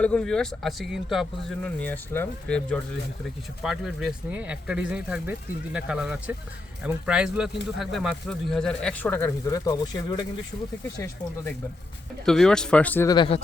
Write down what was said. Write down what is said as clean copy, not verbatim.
ওয়ালাইকুম ভিউয়ার্স, আজকে কিন্তু আপনাদের জন্য নিয়ে আসলাম ক্রেপ জর্জেটের ভিতরে কিছু party wear dress নিয়ে। একটা ডিজাইনই থাকবে, তিন তিনটা কালার আছে এবং প্রাইসগুলো কিন্তু থাকবে মাত্র 2100 টাকার ভিতরে। তো অবশ্যই ভিডিওটা কিন্তু শুরু থেকে শেষ পর্যন্ত দেখবেন। তো ভিউয়ার্স, ফার্স্ট যেটা দেখাচ্ছি।